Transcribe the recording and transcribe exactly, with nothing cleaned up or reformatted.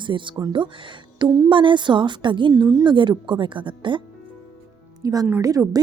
ಸೇರಿಸ್ಕೊಂಡು ತುಂಬಾ ಸಾಫ್ಟಾಗಿ ನುಣ್ಣಗೆ ರುಬ್ಕೋಬೇಕಾಗತ್ತೆ. ಇವಾಗ ನೋಡಿ, ರುಬ್ಬಿ.